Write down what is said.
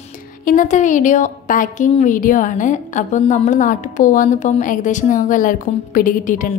ഇന്നത്തെ video packing video ആണ്. അപ്പം നമ്മൾ നാട്ടിൽ പോകാമെന്നിപ്പം ഏകദേശം നിങ്ങൾക്ക് എല്ലാവർക്കും പിടികിട്ടിയിട്ടുണ്ട്.